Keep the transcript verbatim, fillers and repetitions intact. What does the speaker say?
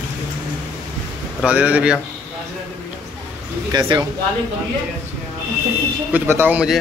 राधे राधे भैया, कैसे हो? कुछ बताओ मुझे।